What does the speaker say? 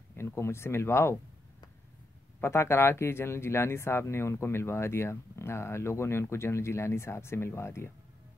इनको मुझसे मिलवाओ। पता करा के जनरल जिलानी साहब ने उनको मिलवा दिया, लोगों ने उनको जनरल जिलानी साहब से मिलवा दिया।